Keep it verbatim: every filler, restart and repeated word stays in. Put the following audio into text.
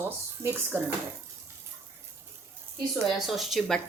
Sauce mix करणार आहे. ही सोया सॉसची बाट.